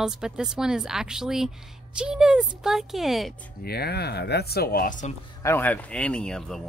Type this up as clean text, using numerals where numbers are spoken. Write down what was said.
But this one is actually Gina's bucket. Yeah, that's so awesome. I don't have any of the